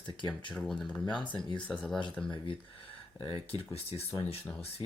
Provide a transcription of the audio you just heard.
Таким червоним рум'янцем, і все залежатиме від кількості сонячного світла.